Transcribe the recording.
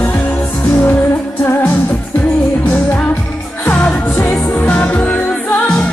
Still enough time to figure out how to chase my blues.